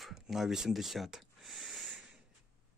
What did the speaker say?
на 80.